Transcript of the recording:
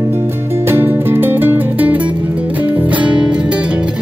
(no speech)